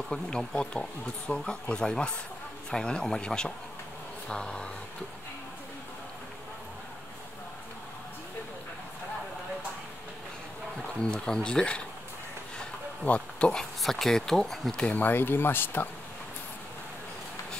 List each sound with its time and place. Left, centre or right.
0.1 s speech: centre
11.0 s speech: centre
13.0 s speech: left
13.8 s speech: centre
15.0 s speech: left